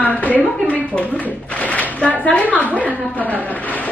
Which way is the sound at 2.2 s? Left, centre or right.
Left.